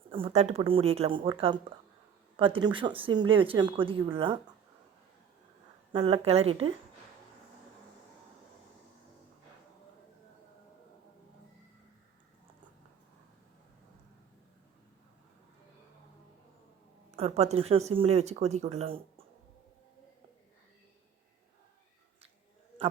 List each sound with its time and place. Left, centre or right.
0.1 s speech: right
5.9 s speech: right
17.1 s speech: right